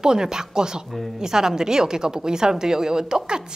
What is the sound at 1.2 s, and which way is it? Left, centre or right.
A woman's voice, centre.